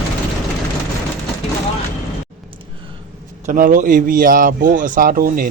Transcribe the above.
ကျွန်တော်တို့ AVR ဘို့အစားထိုးနေ။